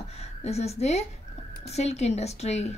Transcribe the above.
This is the silk industry.